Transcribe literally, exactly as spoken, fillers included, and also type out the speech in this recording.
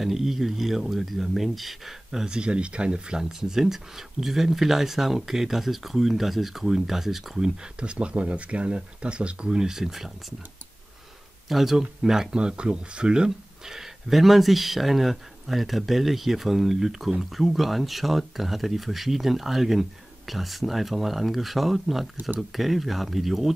Igel hier oder dieser Mensch äh, sicherlich keine Pflanzen sind. Und Sie werden vielleicht sagen, okay, das ist grün, das ist grün, das ist grün. Das macht man ganz gerne. Das, was grün ist, sind Pflanzen. Also Merkmal Chlorophylle. Wenn man sich eine, eine Tabelle hier von Lütke und Kluge anschaut, dann hat er die verschiedenen Algenklassen einfach mal angeschaut und hat gesagt, okay, wir haben hier die